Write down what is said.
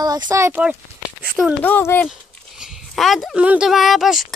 Kësaj, por kështu ndodhi. Ad, mund të ma japësh?